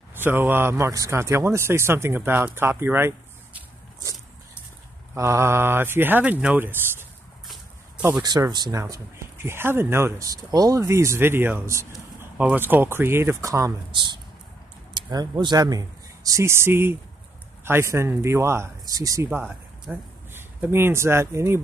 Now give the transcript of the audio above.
So, Marcus Conte, I want to say something about copyright. If you haven't noticed, public service announcement, if you haven't noticed, all of these videos are what's called Creative Commons. Right? What does that mean? CC-BY, CC BY. Right? That means that